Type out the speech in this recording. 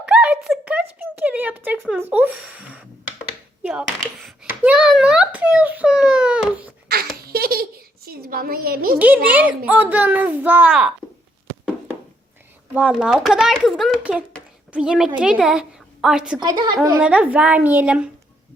Artık kaç bin kere yapacaksınız? Of. Ya of. Ya ne yapıyorsunuz? Siz bana yemek Gidin vermeyin. odanıza. Vallahi o kadar kızgınım ki. Bu yemekleri Hadi. de artık Hadi, hadi. onlara vermeyelim.